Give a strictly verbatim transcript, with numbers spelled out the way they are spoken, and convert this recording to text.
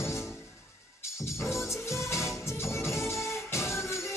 Would you like to get?